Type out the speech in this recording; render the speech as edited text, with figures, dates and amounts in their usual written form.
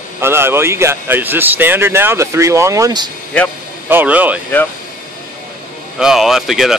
Oh, no, well, you got, is this standard now, the three long ones? Yep. Oh, really? Yep. Oh, I'll have to get a